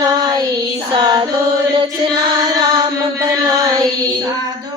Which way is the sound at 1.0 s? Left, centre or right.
Right.